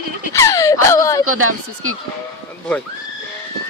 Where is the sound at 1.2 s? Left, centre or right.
Right.